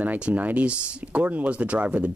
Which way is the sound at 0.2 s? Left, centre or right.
Right.